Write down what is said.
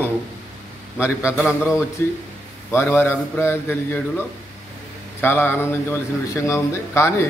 మరి పెద్దలందరూ వచ్చి వారి వారి అభిప్రాయాలు తెలియజేయడంలో చాలా ఆనందించవలసిన విషయంగా ఉంది. కానీ.